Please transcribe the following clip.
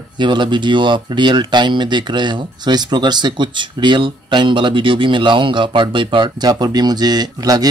ये वाला वीडियो आप रियल टाइम में देख रहे हो। सो इस प्रकार से कुछ रियल टाइम वाला वीडियो भी मैं लाऊंगा part by part, जहाँ पर भी मुझे लगे।